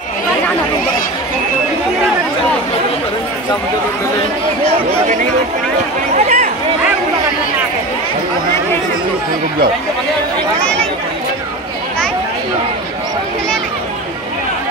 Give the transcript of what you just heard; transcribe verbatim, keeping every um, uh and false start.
रुक जाओ।